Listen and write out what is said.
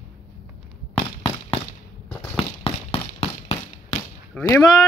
Внимание!